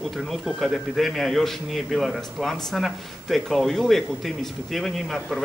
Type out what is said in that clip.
U trenutku kad epidemija još nije bila rasplamsana, te kao i uvijek u tim ispitivanjima.